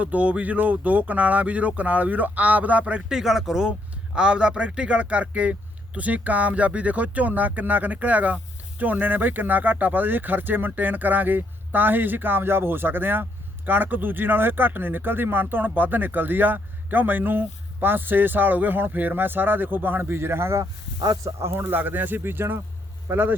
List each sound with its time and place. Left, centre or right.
0.0 s speech: centre